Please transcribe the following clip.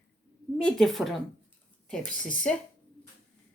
Midi fırın tepsisi.